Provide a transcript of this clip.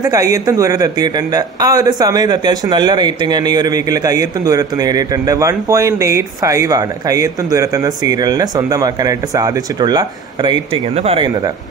കയ്യെത്തും ദൂരത്ത് എത്തിയിട്ടുണ്ട്. ആ ഒരു സമയത്ത് അത്യാവശ്യം നല്ല റേറ്റിംഗ് തന്നെ ഈ ഒരു വീക്കിൽ കയ്യെത്തും ദൂരത്ത് നേടിയിട്ടുണ്ട്. 1.85 ആണ് കയ്യെത്തും ദൂരത്ത് എന്ന സീരിയലിനെ സ്വന്തമാക്കാനായിട്ട് സാധിച്ചിട്ടുള്ള റേറ്റിംഗ് എന്ന് പറയുന്നത്.